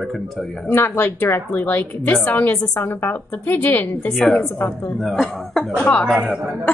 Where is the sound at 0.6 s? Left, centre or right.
Left.